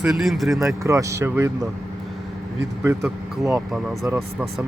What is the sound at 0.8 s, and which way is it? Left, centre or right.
Speech, centre.